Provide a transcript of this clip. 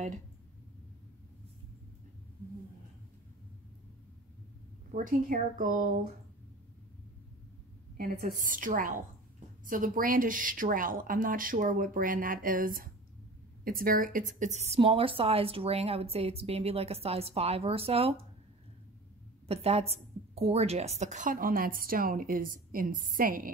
14 karat gold, and it's a Strell. So the brand is Strell. I'm not sure what brand that is. It's a smaller sized ring. I would say it's maybe like a size 5 or so, but that's gorgeous. The cut on that stone is insane.